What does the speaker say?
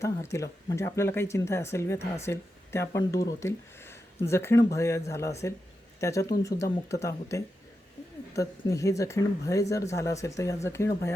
हरतील. म्हणजे आपल्याला काही चिंता असेल, व्यथा असेल, त्या पण दूर होतील. जखीण भय झालं असेल त्याच्यातून सुद्धा मुक्तता होते. तर हे जखीण भय जर झालं असेल तर या जखीण भया.